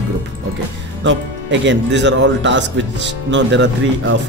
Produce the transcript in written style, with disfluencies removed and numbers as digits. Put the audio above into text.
Group. Okay, now again these are all tasks which, no, there are 3 4.